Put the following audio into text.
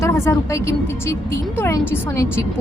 हजार रुपये किमतीची 3 तोळ्यांची सोन्याची.